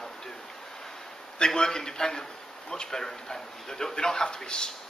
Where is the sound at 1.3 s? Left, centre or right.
Left.